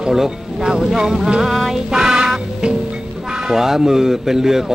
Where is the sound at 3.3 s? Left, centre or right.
Centre.